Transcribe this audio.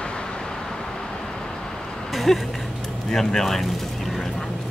The unveiling of the pita bread.